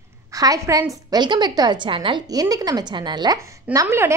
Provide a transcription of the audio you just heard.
Hi friends, welcome back to our channel. இன்றைக்கி நம்ம சேனலில் நம்மளுடைய